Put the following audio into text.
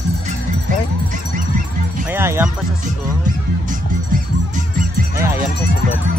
Okay. May ayam pa sa sulod. May ayam sa sulod.